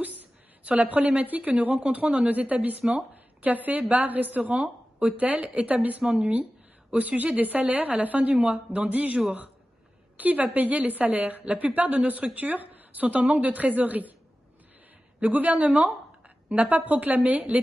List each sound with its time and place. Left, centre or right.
0.0 s a woman's voice: right
15.1 s a woman's voice: right